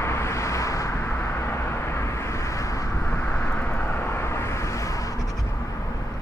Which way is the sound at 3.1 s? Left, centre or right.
Left.